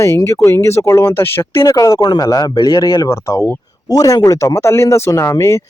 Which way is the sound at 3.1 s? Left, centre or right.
Left.